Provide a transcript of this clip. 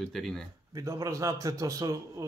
Uterine. Vi dobro znate, to su